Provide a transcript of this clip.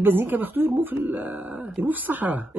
البنزين كانوا بياخدوه يرموه في الصحراء.